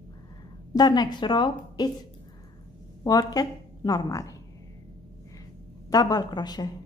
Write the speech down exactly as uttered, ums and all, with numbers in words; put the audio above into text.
The next row is worked normally. Double crochet.